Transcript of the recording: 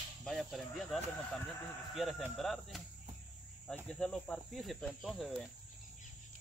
Vaya aprendiendo. Anderson también dice que quiere sembrar, dice. Hay que hacerlo partícipe entonces de.